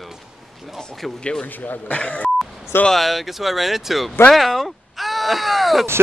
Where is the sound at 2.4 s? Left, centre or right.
Centre.